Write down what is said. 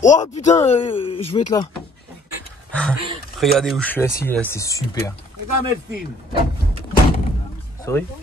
Oh putain, je veux être là. Regardez où je suis assis là, c'est super. Sorry.